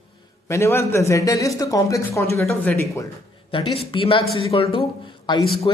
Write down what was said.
Whenever the ZL is the complex conjugate of Z equal, that is P max is equal to I square.